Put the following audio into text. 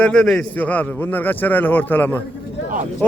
Ne istiyor abi? Bunlar kaç aylık ortalama?